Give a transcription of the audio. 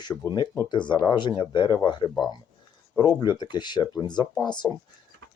Щоб уникнути зараження дерева грибами. Роблю таке щеплень з запасом.